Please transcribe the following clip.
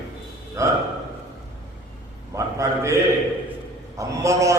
మాట్లాడితే అమ్మవారు.